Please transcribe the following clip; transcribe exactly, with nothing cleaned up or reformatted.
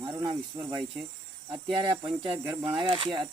મારું નામ ઈશ્વરભાઈ છે. અત્યારે આ પંચાયત ઘર બનાવ્યા છે.